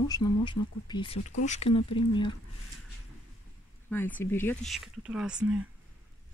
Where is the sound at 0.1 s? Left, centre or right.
Centre.